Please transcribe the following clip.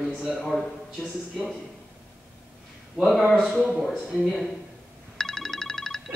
That are just as guilty? What about our school boards? And yet,